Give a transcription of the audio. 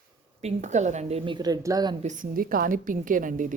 Pink colour అండి, మీకు red లాగా అనిపిస్తుంది కానీ పింకేనండి ఇది.